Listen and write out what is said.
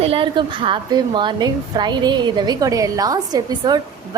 எல்லாருக்கும் happy morning. Friday, இந்த வீக்கோடைய last episode.